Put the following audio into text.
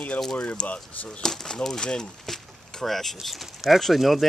You gotta worry about. So nose in crashes. Actually, no.